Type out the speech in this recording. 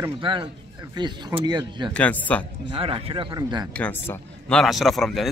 رمضان فيه السخونيه بزاف. كان الصهد. نهار 10 في رمضان. كان الصهد نهار 10 في رمضان.